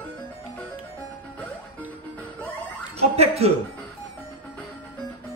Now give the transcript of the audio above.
Perfect.